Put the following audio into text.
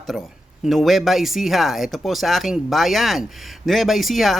Nueva Ecija, ito po sa aking bayan. Nueva Ecija.